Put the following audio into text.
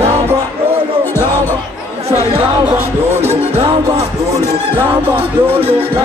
Lamba, lamba, lamba, lamba, lamba.